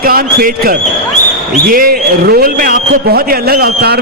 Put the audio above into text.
कांत पेटकर, ये रोल में आपको बहुत ही अलग अवतार।